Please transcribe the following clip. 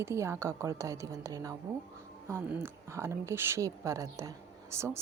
ಇದು ಯಾಕೆ ಹಾಕ್ಕೊಳ್ತಾ ಇದ್ದೀವಿ ಅಂದರೆ ನಾವು ನಮಗೆ ಶೇಪ್ ಬರುತ್ತೆ. ಸೊ.